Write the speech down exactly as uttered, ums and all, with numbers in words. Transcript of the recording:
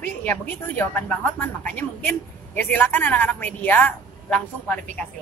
Ya begitu jawaban Bang Hotman, makanya mungkin ya silakan anak-anak media langsung klarifikasi.